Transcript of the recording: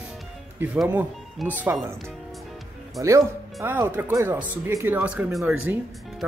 E vamos nos falando. Valeu? Ah, outra coisa, ó, subi aquele Oscar menorzinho que